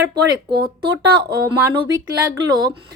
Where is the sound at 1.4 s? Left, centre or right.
Centre.